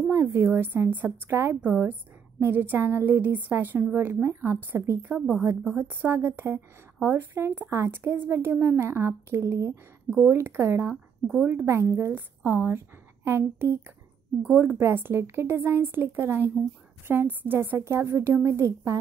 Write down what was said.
My viewers and subscribers, मेरे channel ladies fashion world में आप सभी का बहुत बहुत स्वागत है। और फ्रेंड्स, आज के इस वीडियो में मैं आपके लिए गोल्ड कड़ा, गोल्ड बैंगल्स और antique gold bracelet के डिज़ाइंस लेकर आई हूँ। फ्रेंड्स, जैसा कि आप वीडियो में देख पा